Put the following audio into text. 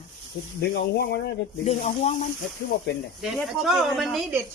ดึงเอาห่วงมันไว้ ดึงเอาห่วงมัน เฮ็ดคือบ่เป็นเลย เด็ดช่อมันนี้เด็ด